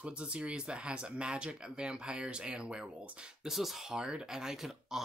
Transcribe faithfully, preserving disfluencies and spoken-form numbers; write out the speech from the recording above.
What's a series that has magic, vampires, and werewolves? This was hard, and I could